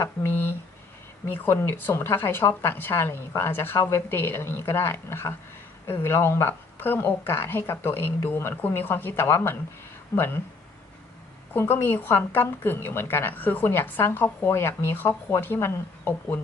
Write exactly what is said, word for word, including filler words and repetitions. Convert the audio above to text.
แบบมี มีคนสมมติถ้าใครชอบต่างชาติอะไรอย่างงี้ก็อาจจะเข้าเว็บเดทอะไรอย่างงี้ก็ได้นะคะเออลองแบบเพิ่มโอกาสให้กับตัวเองดูเหมือนคุณมีความคิดแต่ว่าเหมือนเหมือน คุณก็มีความก้ำกึ่งอยู่เหมือนกันอะคือคุณอยากสร้างครอบครัวอยากมีครอบครัวที่มันอบอุ่น